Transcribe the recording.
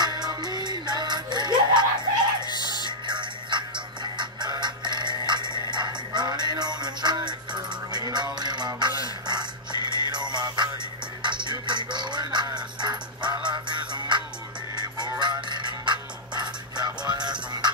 Riding on a tractor, lean all in my blood. Cheated on my baby, you can go and ask her. My life is a movie, bull riding in boots. Cowboy hat from.